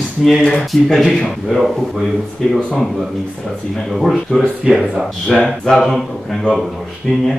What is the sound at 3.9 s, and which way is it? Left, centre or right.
Speech, centre.